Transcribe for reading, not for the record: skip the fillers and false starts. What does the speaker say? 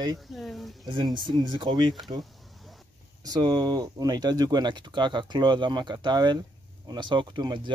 As in, ziko weak tu. So unahitaji kuwa na kitu kaa ka cloth ama ka towel, una soak tu maji.